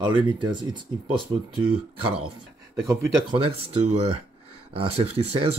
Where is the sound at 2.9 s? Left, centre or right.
Centre.